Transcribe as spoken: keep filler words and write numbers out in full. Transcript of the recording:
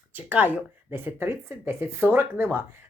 Чекаю, десять тридцять, десять сорок нема.